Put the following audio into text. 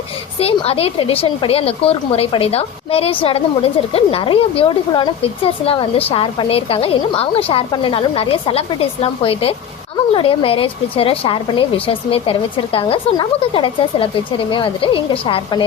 Same அதே tradition படி அந்த கூர்க் முறைப்படி தான் மேரேஜ் நடந்து முடிஞ்சிருக்கு. நிறைய பியூட்டிஃபுல்லான பிக்சர்ஸ்லாம் வந்து ஷேர் பண்ணியிருக்காங்க. இன்னும் அவங்க ஷேர் பண்ணினாலும் நிறைய செலிப்ரிட்டிஸ்லாம் போயிட்டு அவங்களுடைய மேரேஜ் பிக்சரை ஷேர் பண்ணி விஷஸ்மே தெரிவிச்சிருக்காங்க. ஸோ நமக்கு கிடைச்ச சில பிக்சருமே வந்துட்டு இங்கே ஷேர் பண்ணி.